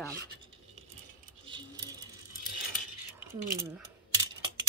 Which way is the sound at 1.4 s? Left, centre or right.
Centre.